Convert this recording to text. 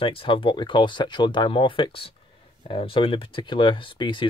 Snakes have what we call sexual dimorphics. So in the particular species